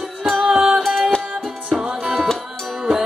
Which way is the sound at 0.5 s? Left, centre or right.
Centre.